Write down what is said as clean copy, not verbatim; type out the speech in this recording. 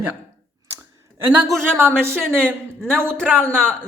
Na górze mamy szyny, neutralna.